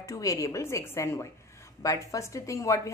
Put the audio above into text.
Two variables x and y. But first thing what we